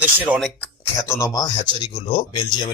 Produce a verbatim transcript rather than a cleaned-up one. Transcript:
দেশের অনেক খ্যাতনামা হ্যাচারিগুলো বেলজিয়ামের।